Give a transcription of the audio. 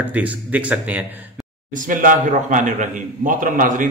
देख सकते हैं। बिस्मिल्लाहिर्रहमानिर्रहीम। मोहतरम नाज़रीन।